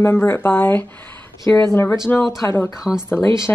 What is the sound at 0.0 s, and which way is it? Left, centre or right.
Speech, left.